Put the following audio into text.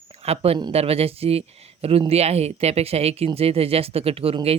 आपण दरवाजाची रुंदी आहे त्यापेक्षा 1 इंच इथं जास्त कट करून घ्यायचं.